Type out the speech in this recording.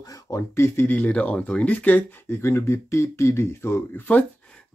on PCD later on. So in this case, it's going to be PPD. So first,